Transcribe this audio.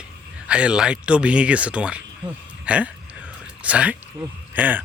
আরে লাইট তো ভেঙে গেছে তোমার। হ্যাঁ সাই, হ্যাঁ।